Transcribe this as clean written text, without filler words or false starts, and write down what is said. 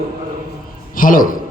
Hello.